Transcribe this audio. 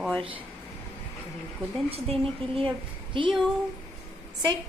और रियो को लंच देने के लिए अब रियो सेट।